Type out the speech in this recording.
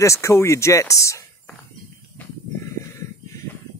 Just cool your jets.